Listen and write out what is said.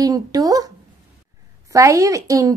Into 5.